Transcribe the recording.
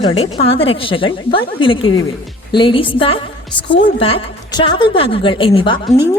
പാദരക്ഷകൾ വൻ വിലക്കിഴിവിൽ. Ladies bag, school bag, travel ബാഗുകൾ എന്നിവ നിങ്ങൾ.